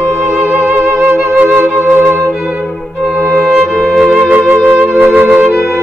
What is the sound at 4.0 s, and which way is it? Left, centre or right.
Music, right.